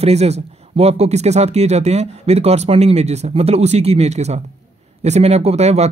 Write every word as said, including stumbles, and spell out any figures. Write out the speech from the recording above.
Phrases, वो आपको किसके साथ किए जाते हैं, with corresponding images, मतलब उसी की इमेज के साथ। जैसे मैंने आपको बताया।